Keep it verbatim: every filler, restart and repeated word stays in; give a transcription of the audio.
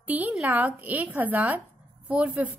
तीन लाख एक हजार फोर फिफ्टी।